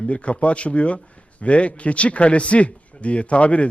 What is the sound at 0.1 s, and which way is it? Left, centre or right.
A man's voice, left.